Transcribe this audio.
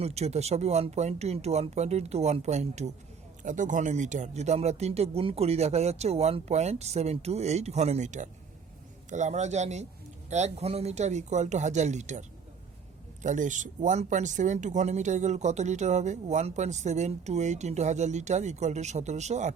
উচ্চতা সবই 1.2 into 1.2 into 1.2 এত ঘনমিটার। যদি আমরা তিনটে গুণ করি, দেখা যাচ্ছে 1.728 ঘনমিটার। তাহলে আমরা জানি 1 ঘনমিটার equal to 1000 litre. তাহলে 1.72 ঘনমিটার ইকুয়াল কত লিটার হবে? 1.728 into 1000 litre equal to 1700।